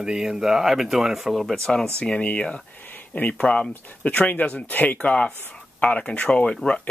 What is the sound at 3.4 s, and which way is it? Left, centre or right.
Speech, left.